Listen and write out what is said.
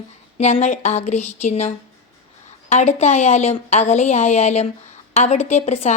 ഞങ്ങൾ ആഗ്രഹിക്കുന്നു. അടുത്തായാലും അകലെയായാലും അവിടുത്തെ.